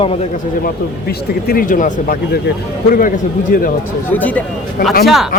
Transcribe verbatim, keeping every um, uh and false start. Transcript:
আমাদের কাছে যে মাত্র বিশ থেকে তিরিশ জন আছে, বাকিদেরকে পরিবারের কাছে বুঝিয়ে দেওয়া হচ্ছে। বুঝিয়ে দে- আচ্ছা।